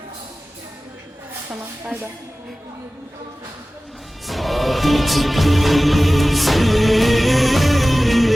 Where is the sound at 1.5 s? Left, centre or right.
Right.